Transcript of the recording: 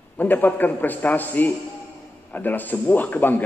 Mendapatkan prestasi adalah sebuah kebanggaan.